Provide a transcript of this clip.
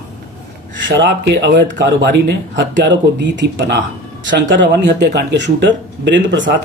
शराब के अवैध कारोबारी ने हत्यारों को दी थी पनाह। शंकर रवानी हत्याकांड के शूटर वीरेंद्र प्रसाद।